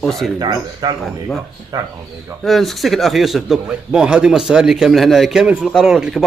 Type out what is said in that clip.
تاع الاوميغا، تاع الاوميغا. نسقسيك الأخ يوسف دوك، bon هادو الصغار اللي كامل هنا كامل في القارورات الكبار.